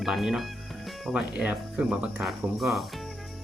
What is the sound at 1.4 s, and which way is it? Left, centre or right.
Speech, right.